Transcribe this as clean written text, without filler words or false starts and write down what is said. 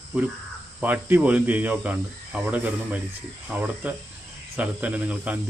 ഒരു പട്ടി പോലും തിരിഞ്ഞു നോക്കാണ്ട് അവിടെ കിടന്ന് മരിച്ച് അവിടുത്തെ സ്ഥലത്ത് തന്നെ നിങ്ങൾക്ക്.